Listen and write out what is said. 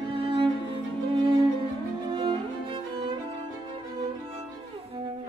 (no speech)